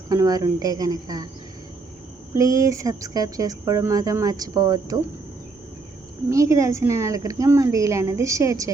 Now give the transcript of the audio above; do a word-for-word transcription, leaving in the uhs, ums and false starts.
వారు ఉంటే కనుక ప్లీజ్ సబ్స్క్రైబ్ చేసుకోవడం మాత్రం మర్చిపోవద్దు. మీకు తెలిసిన నలుగురికి మన రీల్ అనేది షేర్ చేయండి.